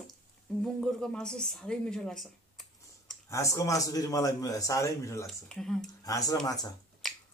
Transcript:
बुङ्गुरको मासु साह्रै मिठो लाग्छ। हाँसको मासु फेरि मलाई साह्रै मिठो लाग्छ, हाँस र माछा।